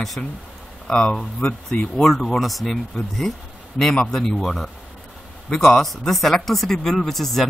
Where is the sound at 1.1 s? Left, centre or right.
Centre.